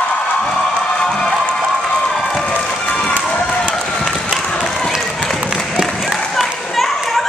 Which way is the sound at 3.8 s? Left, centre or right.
Centre.